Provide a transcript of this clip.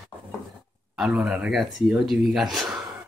Allora ragazzi, oggi vi canto.